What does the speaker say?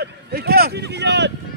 Écart.